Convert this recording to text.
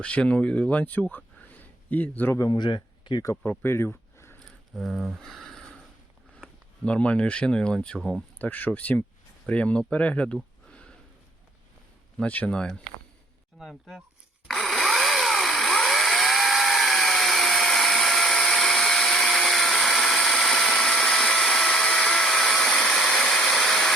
Шину і ланцюг і зробимо вже кілька пропилів нормальною шиною і ланцюгом. Так що всім приємного перегляду. Починаємо. Починаємо тест.